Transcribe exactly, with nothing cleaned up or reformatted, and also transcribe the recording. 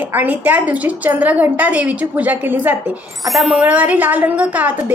आणि त्या दिवशी चंद्रघंटा देवीची पूजा केली जाते. आता मंगळवारी लाल रंग का? तर